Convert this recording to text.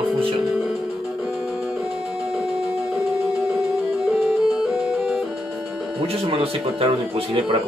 Funciona. Muchos humanos encontraron imposible para